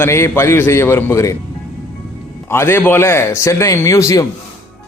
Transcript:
பதிவு செய்ய விரும்புகிறேன். அதே போல சென்னை மியூசியம்.